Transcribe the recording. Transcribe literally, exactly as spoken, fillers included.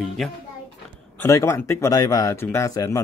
Ví nhé. Ở đây các bạn tích vào đây và chúng ta sẽ ấn vào.